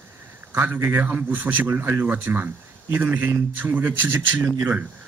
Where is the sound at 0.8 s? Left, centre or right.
Right.